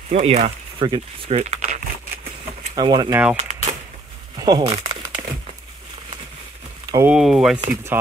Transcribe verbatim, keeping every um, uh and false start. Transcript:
You know, yeah, freaking screw it. I want it now. Oh. Oh, I see the top.